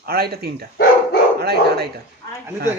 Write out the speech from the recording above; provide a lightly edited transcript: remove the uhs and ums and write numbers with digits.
2:30, 3টা, 2:30, 2:30। আমি তো।